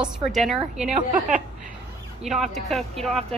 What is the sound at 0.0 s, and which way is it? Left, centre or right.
Speech, centre.